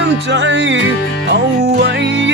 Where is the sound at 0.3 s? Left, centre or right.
Right.